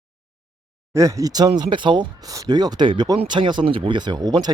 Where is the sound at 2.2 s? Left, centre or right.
Right.